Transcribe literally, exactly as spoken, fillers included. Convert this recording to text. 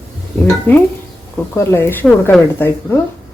వీటిని కుక్కర్లో వేసి ఉడకబెడతా ఇప్పుడు.